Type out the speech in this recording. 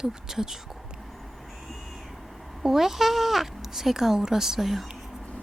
또 붙여주고. 왜? 새가 울었어요.